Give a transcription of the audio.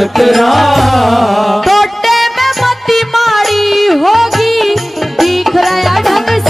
तेरा। टोटे में मती माड़ी होगी, दिख रहा ढंग।